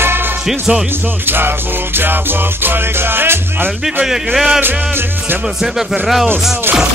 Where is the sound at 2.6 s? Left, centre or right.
Right.